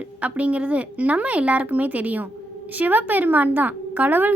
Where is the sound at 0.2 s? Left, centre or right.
Right.